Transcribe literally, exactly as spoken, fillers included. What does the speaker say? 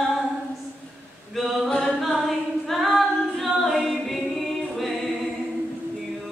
Good night and joy be with you.